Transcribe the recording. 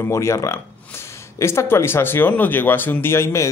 Memoria RAM. Esta actualización nos llegó hace un día y medio.